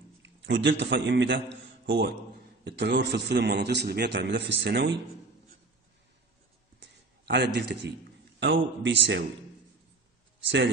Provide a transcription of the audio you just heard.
وال delta phi M ده هو التغير في الفيض المغناطيسي اللي بيقطع الملف الثانوي على ال delta t، أو بيساوي سالب.